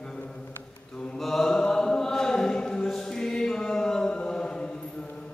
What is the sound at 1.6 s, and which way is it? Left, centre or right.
Choir, centre.